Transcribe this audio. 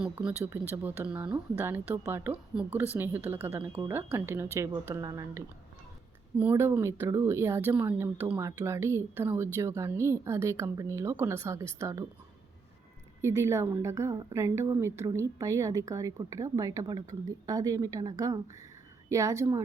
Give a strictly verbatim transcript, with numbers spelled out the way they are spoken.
ముగ్గును చూపించబోతున్నాను. దానితో పాటు ముగ్గురు స్నేహితుల కథను కూడా కంటిన్యూ చేయబోతున్నానండి. మూడవ మిత్రుడు యాజమాన్యంతో మాట్లాడి తన ఉద్యోగాన్ని అదే కంపెనీలో కొనసాగిస్తాడు. ఇదిలా ఉండగా రెండవ మిత్రుని పై అధికారి కుట్ర బయటపడుతుంది. అదేమిటనగా యాజమాన్యం.